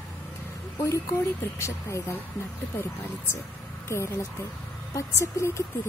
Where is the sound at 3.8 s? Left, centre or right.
Left.